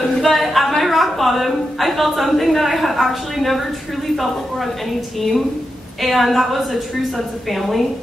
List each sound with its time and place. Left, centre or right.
0.2 s a woman's voice: centre
6.0 s a woman's voice: centre